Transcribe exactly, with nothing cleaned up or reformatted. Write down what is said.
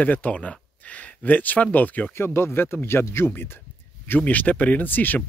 Tona. Dhe çfarë ndodh kjo? Kjo ndodh vetëm gjatë gjumit. Gjumi është tepër i rëndësishëm.